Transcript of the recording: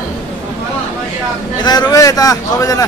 यता हेरौँ है, यता सबैजना।